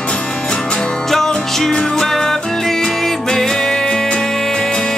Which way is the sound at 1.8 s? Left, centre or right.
Centre.